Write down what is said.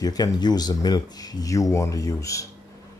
You can use the milk you want to use.